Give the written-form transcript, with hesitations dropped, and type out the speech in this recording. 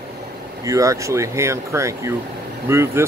You actually hand crank. You move this.